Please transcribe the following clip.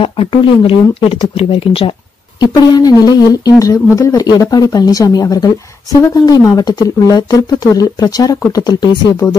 அட்டூழியங்களையும் எடுத்துக் கூறி வருகின்றார். இப்படியான நிலையில் இன்று முதல்வர் எடப்பாடி பழனிசாமி அவர்கள் சிவகங்கை மாவட்டத்தில் உள்ள திருப்பத்தூரில் பிரச்சாரக் கூட்டத்தில் பேசியபோது.